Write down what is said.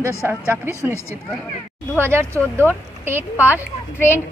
চাকরি সুনিশ্চিত করে। 2014 TET pass trend.